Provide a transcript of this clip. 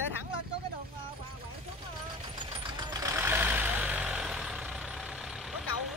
Thẳng lên có cái đường quẹo xuống có cầu.